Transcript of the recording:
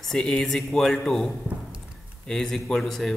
Say a is equal to say.